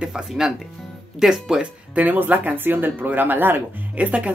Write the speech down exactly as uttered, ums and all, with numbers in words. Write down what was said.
Fascinante. Después tenemos la canción del programa largo. Esta canción